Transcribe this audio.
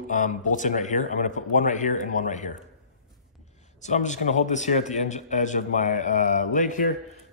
Bolts in right here. I'm gonna put one right here and one right here. So I'm just gonna hold this here at the edge of my leg here.